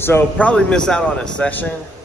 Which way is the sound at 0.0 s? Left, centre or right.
Centre.